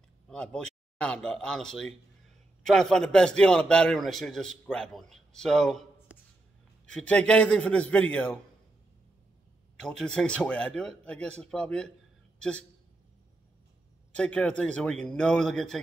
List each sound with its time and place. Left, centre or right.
0.3 s speech: centre
9.8 s a man's voice: centre
14.1 s speech: centre